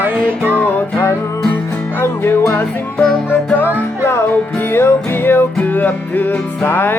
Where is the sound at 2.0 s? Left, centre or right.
Left.